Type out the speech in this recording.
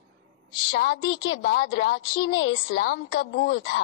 शादी के बाद राखी ने इस्लाम कबूल था।